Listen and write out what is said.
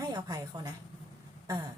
ให้อภัยเขานะ